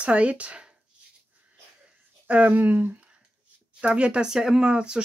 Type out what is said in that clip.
Zeit, da wir das ja immer so